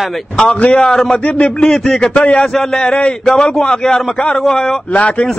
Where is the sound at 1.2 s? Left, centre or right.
Left.